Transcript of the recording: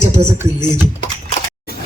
ప్రసక్తి లేదు.